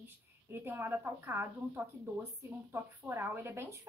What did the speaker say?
Ele tem um lado atalcado, um toque doce, um toque floral. Ele é bem diferente.